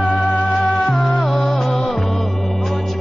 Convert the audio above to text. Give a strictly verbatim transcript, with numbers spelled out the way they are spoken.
(no speech)